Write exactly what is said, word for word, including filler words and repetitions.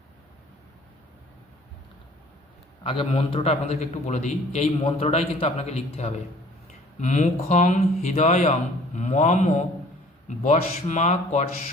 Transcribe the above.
আগে মন্ত্রটা আপনাদেরকে একটু বলে দিই, এই মন্ত্রটাই কিন্তু আপনাকে লিখতে হবে। মুখং হৃদয়ং মম বস্মাকর্ষ।